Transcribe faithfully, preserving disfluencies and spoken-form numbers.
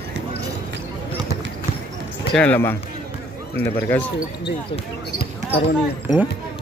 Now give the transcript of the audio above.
Sino lamang? Ano Vargas? Hindi, ito. Caronia. Oh?